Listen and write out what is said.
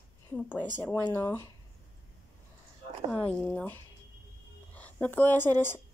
No puede ser, bueno. Ay, no. Lo que voy a hacer es